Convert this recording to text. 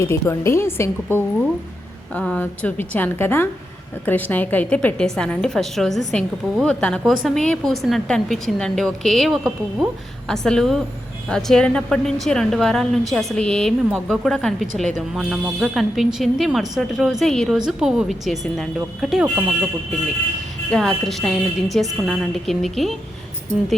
ఇదిగోండి శంకు పువ్వు చూపించాను కదా, కృష్ణయ్యకి అయితే పెట్టేశానండి. ఫస్ట్ రోజు శంకు పువ్వు తన కోసమే పూసినట్టు అనిపించిందండి. ఒకే ఒక పువ్వు అసలు చేరినప్పటి నుంచి 2 వారాల నుంచి అసలు ఏమి మొగ్గ కూడా కనిపించలేదు. మొన్న మొగ్గ కనిపించింది, మరుసటి రోజే ఈరోజు పువ్వు విచ్చేసిందండి. ఒక్కటే ఒక మొగ్గ పుట్టింది. కృష్ణయ్యను దించేసుకున్నానండి కిందికి.